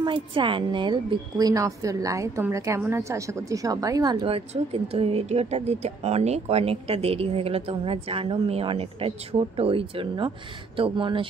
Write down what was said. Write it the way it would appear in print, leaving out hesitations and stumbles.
My channel be queen of your life. তোমরা কেমন আছো? আশা করছি সবাই ভালো আছো। কিন্তু ভিডিওটা দিতে অনেকটা দেরি হয়ে গেল। তোমরা জানো মেয়ে অনেকটা ছোট, ওই জন্য তো মনসা।